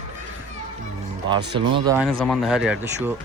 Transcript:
Barcelona'da aynı zamanda her yerde şu.